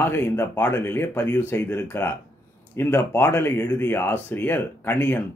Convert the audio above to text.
இந்த பாடலிலே பதிவு செய்திருக்கிறார். இந்த பாடலை எழுதிய ஆசிரியர் கணியன்.